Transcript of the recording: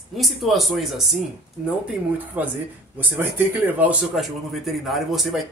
Em situações assim, não tem muito o que fazer, você vai ter que levar o seu cachorro no veterinário, você vai